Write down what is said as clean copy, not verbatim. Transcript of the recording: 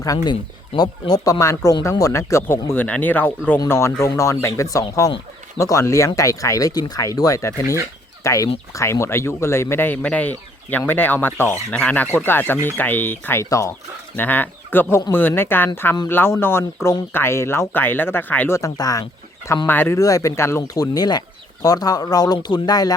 ครั้งหนึ่ง งบประมาณกรงทั้งหมดนะเกือบ60,000อันนี้เราโรงนอนแบ่งเป็น 2 ห้อง เมื่อก่อนเลี้ยงไก่ไข่ไว้กินไข่ด้วย แต่ทีนี้ไก่ไข่หมดอายุก็เลยไม่ได้ยังไม่ได้เอามาต่อนะฮะอนาคตก็อาจจะมีไก่ไข่ต่อนะฮะเกือบ60,000ในการทำเล้านอนกรงไก่เล้าไก่แล้วก็ตะข่ายลวดต่างๆทำมาเรื่อยๆ เป็นการลงทุนนี่แหละ พอเราลงทุนได้แล้ว